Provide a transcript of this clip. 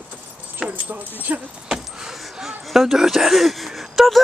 Don't do it, Daddy! Don't do